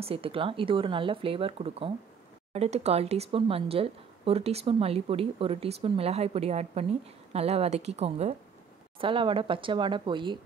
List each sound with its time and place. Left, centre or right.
0.0 s a woman's voice: right